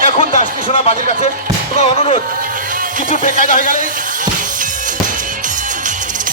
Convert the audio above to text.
এখন যাসনি শোনা বাজির কাছে, তোমার অনুরোধ, কিছু বেকায়দা হয়ে গেলে।